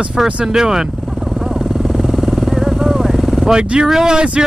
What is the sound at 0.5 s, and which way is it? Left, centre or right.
Speech, centre.